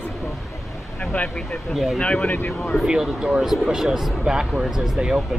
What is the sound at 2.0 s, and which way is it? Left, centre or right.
Speech, centre.